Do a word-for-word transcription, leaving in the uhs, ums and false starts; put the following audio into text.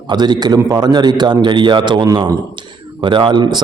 അതൊരിക്കലും പറഞ്ഞറിയിക്കാൻ കഴിയാത്ത ഒന്നാണ്. ഒരാൾ.